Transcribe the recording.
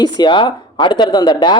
ஈஸியாக அடுத்தடுத்த அந்த.